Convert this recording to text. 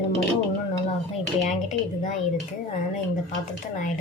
மட்டும் இன்னும் நல்லாயிருக்கும். இப்போ என்கிட்ட இதுதான் இருக்குது. அதனால் இந்த பாத்திரத்தை நான்.